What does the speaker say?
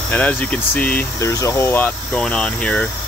And as you can see, there's a whole lot going on here.